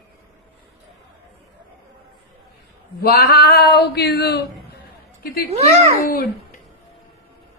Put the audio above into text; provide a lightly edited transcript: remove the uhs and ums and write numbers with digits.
Wow किजू, किती cute.